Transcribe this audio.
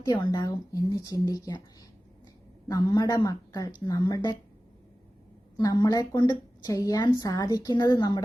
ഉണ്ടാകും എന്ന് ചിന്തിക്കുക. നമ്മുടെ മക്കൾ നമ്മളെക്കൊണ്ട് ചെയ്യാൻ സാധിക്കുന്നത് നമ്മുടെ.